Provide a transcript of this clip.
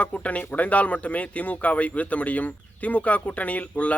கூட்டணி உடைந்தால் மட்டுமே திமுகவை வீழ்த்த முடியும். திமுக கூட்டணியில் உள்ள